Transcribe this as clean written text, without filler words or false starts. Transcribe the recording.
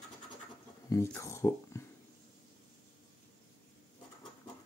Micro.